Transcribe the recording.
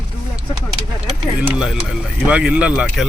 ಧೂಳು ಎಬ್ಸಕ್ ಹೊರಟಿದ್ದಾರೆ ಅಂತ ಹೇಳಿ. ಇಲ್ಲ ಇಲ್ಲ ಇಲ್ಲ, ಇವಾಗ ಇಲ್ಲಲ್ಲ.